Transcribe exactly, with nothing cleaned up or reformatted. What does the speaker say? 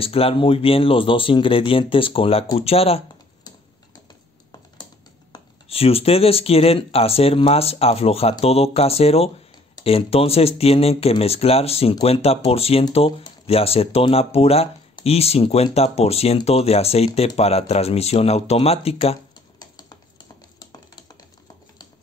Mezclar muy bien los dos ingredientes con la cuchara. Si ustedes quieren hacer más aflojatodo casero, entonces tienen que mezclar cincuenta por ciento de acetona pura y cincuenta por ciento de aceite para transmisión automática.